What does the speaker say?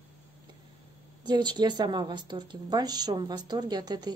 Девочки, я сама в восторге, в большом восторге от этой